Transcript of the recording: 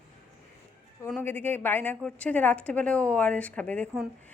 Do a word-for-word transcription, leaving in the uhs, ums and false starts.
সৌনক এদিকে বায়না করছে যে রাত্রিবেলায় ও ওআরএস খাবে। দেখুন।